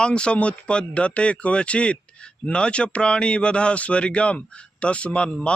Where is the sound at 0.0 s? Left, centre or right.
Centre.